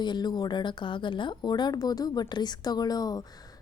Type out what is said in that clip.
ಎಲ್ಲೂ ಓಡಾಡೋಕ್ಕಾಗಲ್ಲ. ಓಡಾಡ್ಬೋದು, but risk ತಗೊಳ್ಳೋ.